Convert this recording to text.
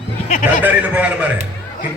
దద్దరిల్లు పోవాలి మరి.